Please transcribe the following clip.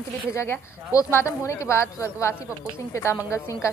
के लिए भेजा गया। पोस्टमार्टम होने के बाद स्वर्गवासी पप्पू सिंह पिता मंगल सिंह का।